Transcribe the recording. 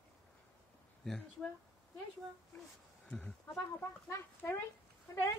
Yeah. 好吧，好吧，来，Barry，Barry。